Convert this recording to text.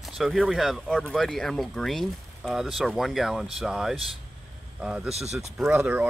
So here we have Arborvitae Emerald Green. This is our 1 gallon size. This is its brother,